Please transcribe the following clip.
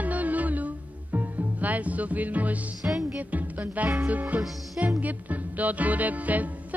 Honolulu, weil's so viel Muscheln gibt und was zu kuscheln gibt, dort wo der Pfeffer.